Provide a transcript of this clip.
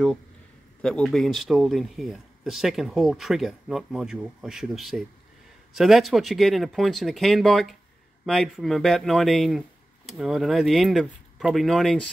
That will be installed in here. The second Hall trigger, not module, I should have said. So that's what you get in a points in a can bike, made from about I don't know, the end of probably 19.